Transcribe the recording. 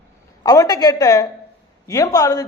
அவன்கிட்ட கேட்டேன், ஏன்பா அழுது?